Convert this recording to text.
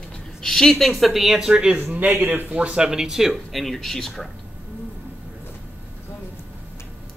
She thinks that the answer is negative 472, and she's correct.